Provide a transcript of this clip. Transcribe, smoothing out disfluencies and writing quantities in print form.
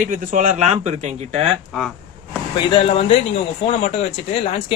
With solar lamp இருக்கு என்கிட்ட. இப்போ இதில் வந்து நீங்க உங்க போனை மட்டும் வச்சுட்டு லேண்ட்ஸ்கேப்.